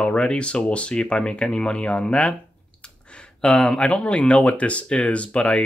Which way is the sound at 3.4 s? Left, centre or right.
Centre.